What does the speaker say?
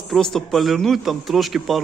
Просто полірнуть там трошки пару.